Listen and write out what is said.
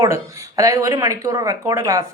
അതായത് 1 മണിക്കൂർ record class.